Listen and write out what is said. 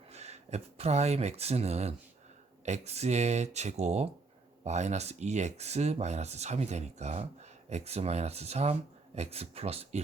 F'x는 x의 제곱 마이너스 2x 마이너스 3이 되니까 x 마이너스 3, x 플러스 1.